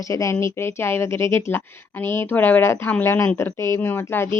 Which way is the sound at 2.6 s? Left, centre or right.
Left.